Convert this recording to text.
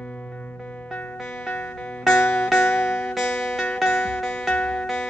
(no speech)